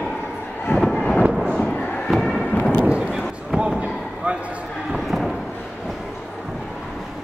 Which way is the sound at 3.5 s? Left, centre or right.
Centre.